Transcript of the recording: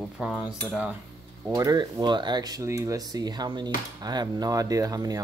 Prawns that I ordered. Well, actually, let's see how many. I have no idea how many I